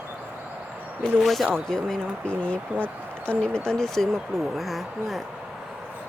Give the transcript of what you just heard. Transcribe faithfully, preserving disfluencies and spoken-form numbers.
ไม่รู้ว่าจะออกเยอะไหมเนาะปีนี้ เพราะว่าต้นนี้เป็นต้นที่ซื้อมาปลูกนะคะเมื่อ